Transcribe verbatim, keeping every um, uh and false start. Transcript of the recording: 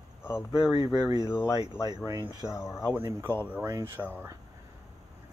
A very, very light, light rain shower. I wouldn't even call it a rain shower.